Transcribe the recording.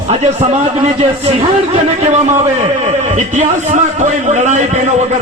આજે સમાજની જે સિંહણ જેને કહેવામાં આવે, ઇતિહાસમાં કોઈ લડાઈ બહેનો વગર.